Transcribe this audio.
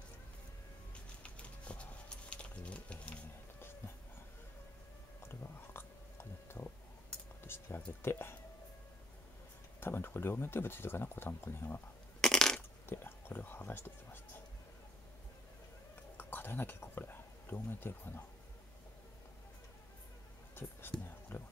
これを、ですね。これは、この蓋をこうやってしてあげて、多分これ両面テープついてるかな、多分この辺は。で、これを剥がしていきますね。硬いな、結構これ。両面テープかな。テープですね。これを。